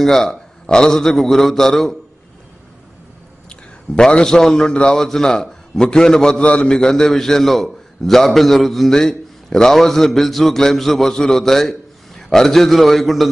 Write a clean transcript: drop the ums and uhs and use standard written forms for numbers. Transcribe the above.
అలసటకు గురవుతారు. భాగస్వాముల నుండి రావాల్సిన ముఖ్యమైన పత్రాలు మీకు అందే విషయంలో జాప్యం జరుగుతుంది. రావాల్సిన బిల్స్, క్లెయిమ్స్ వసూలు అవుతాయి. అరచేతిలో వైకుంఠం.